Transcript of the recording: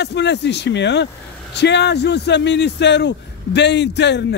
Spuneți-mi și mie, ce a ajuns în Ministerul de Interne?